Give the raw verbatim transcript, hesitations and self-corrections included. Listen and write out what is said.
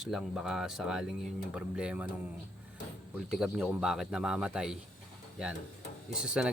Lang baka sakaling yun yung problema nung multicab nyo kung bakit namamatay. Yan. Isa sa.